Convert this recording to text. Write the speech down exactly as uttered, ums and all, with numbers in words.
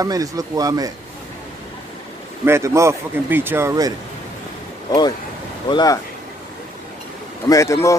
Minutes, look where I'm at. I'm at the motherfucking beach already. Oh, hola. I'm at the motherfucking